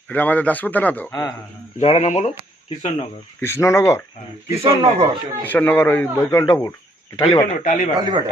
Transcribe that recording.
এটা আমাদের দাসপুর থানা তো? হ্যাঁ। জায়গাটার নাম বলো। কিশোরনগর। কৃষ্ণনগর। কিশোরনগর। কিশোরনগর, ওই বৈকুণ্ঠপুর, টালিবাটা। টালিবাটা।